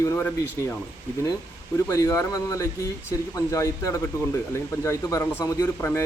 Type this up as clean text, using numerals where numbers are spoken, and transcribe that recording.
വരെ ഭീഷണിയാണ്. ഇതിന് ഒരു പരിഹാരം എന്ന നിലയ്ക്ക് ശരിക്കും പഞ്ചായത്ത് ഇടപെട്ടുകൊണ്ട് അല്ലെങ്കിൽ പഞ്ചായത്ത് ഭരണസമിതി ഒരു പ്രമേയം.